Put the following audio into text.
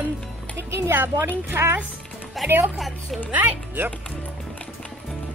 Taking their boarding pass, but they will come soon, right? Yep.